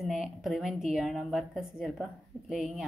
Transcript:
Prevent ചെയ്യണം. Workers ചിലപ്പോൾ laying.